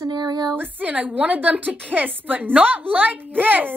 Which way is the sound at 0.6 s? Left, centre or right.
Right.